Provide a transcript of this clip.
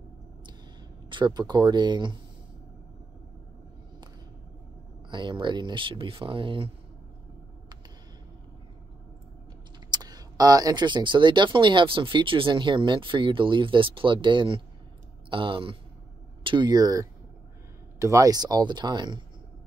Trip recording. IM readiness should be fine. Interesting. So they definitely have some features in here meant for you to leave this plugged in to your device all the time.